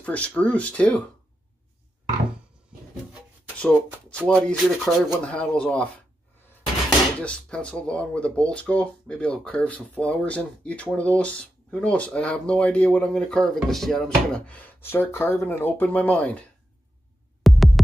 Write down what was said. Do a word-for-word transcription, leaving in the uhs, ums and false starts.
For screws too. So it's a lot easier to carve when the handle's off. I just penciled on where the bolts go. Maybe I'll carve some flowers in each one of those. Who knows? I have no idea what I'm gonna carve in this yet. I'm just gonna start carving and open my mind.